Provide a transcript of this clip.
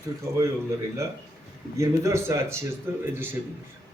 Türk Hava Yolları'yla 24 saat içerisinde erişebilir.